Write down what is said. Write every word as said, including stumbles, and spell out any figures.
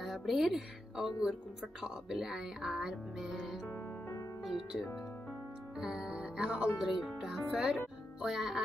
Jeg blir, og hvor komfortabel jeg er med YouTube. Eh, jeg har aldri gjort det her før, og jeg er